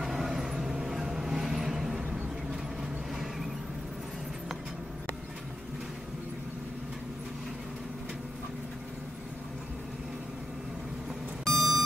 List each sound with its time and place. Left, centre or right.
0.0 s vehicle: centre
2.0 s a sound: right
11.4 s vehicle: centre